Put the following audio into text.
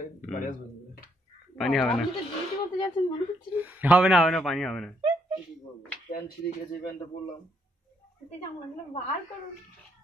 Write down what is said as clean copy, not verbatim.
বাড়ি আসবে। পানি হবে না। আপনি তো ডিউটি করতে যাচ্ছেন মনে হচ্ছে না। হবে না, হবে না, পানি হবে না। প্যান্ট ছিঁড়ে গেছে, প্যান্টটা পরলাম। বার করুন।